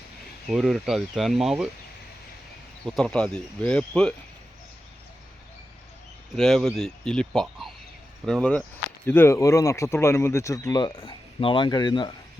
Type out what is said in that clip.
പൂരുരുട്ടാതി തേന്മാവ്, ഉത്രട്ടാതി വേപ്പ്, രേവതി ഇലിപ്പ. പ്രിയമുള്ളവരെ, ഇത് ഓരോ നക്ഷത്രത്തോടനുബന്ധിച്ചിട്ടുള്ള നടാൻ കഴിയുന്ന.